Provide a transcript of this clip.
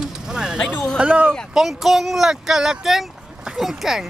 ให้ดู ฮัลโหลปงกงละกะละเก้งกุ้งแข่ง。